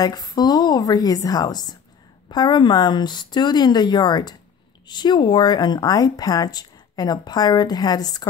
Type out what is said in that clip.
Flew over his house. Pirate Mom stood in the yard. She wore an eye patch and a pirate head scarf.